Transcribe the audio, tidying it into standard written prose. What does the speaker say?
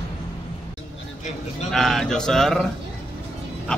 Nah, Joser,